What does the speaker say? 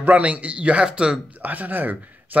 Running, you have to, I don't know. It's